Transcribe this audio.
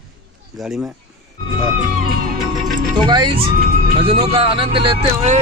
गाड़ी में। तो गाइस भजनों का आनंद लेते हुए।